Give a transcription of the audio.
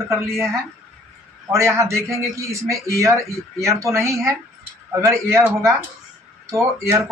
कर लिए हैं और यहाँ देखेंगे कि इसमें एयर तो नहीं है। अगर एयर होगा तो एयर को।